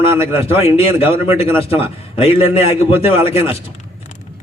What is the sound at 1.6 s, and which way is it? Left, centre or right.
Speech, left.